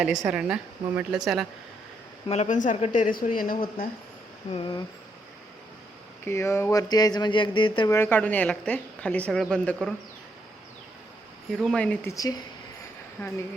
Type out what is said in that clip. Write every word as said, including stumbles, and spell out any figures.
आले सरांना. मग म्हटलं चला, मला पण सारखं टेरेसवर येणं होत ना अं, की अं, वरती यायचं म्हणजे अगदी तर वेळ काढून यायला लागते, खाली सगळं बंद करून. ही रूम आहे नीतीची आणि.